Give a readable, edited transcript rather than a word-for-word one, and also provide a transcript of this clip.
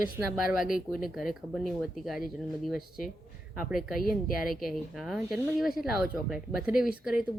દિવસના 12 વાગે કોઈને ઘરે ખબર નહીં હોતી કે આજે જન્મદિવસ છે. આપણે કહીએ ને ત્યારે કહે, હા, જન્મદિવસ એટલે લાવો ચોકલેટ. બર્થડે વિશ કરીએ તો.